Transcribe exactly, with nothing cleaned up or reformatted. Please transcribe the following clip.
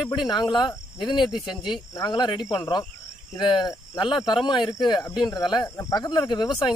இப்படி நாங்களா விதை நேர்த்தி செஞ்சு நாங்களா ரெடி பண்ணுறோம். இதை நல்லா தரமாக இருக்குது அப்படின்றதால நம்ம பக்கத்தில் இருக்க விவசாயிகள்.